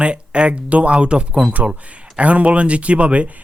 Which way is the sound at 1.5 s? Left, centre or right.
Right.